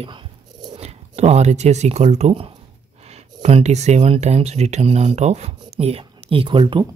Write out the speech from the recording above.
तो RHS equal to 27 times determinant of A equal to।